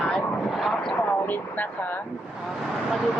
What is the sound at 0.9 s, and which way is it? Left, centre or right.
Speech, left.